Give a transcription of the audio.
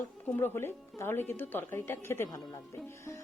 কুমড়ো হলে তাহলে কিন্তু তরকারিটা খেতে ভালো লাগবে।